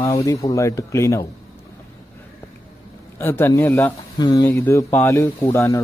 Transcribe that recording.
പരമാവധി ഫുള്ളായിട്ട് ക്ലീൻ ആവും. അത് തന്നെയല്ല, ഇത് പാല് കൂടാനുള്ള.